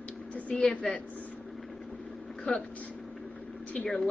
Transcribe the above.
To see if it's cooked to your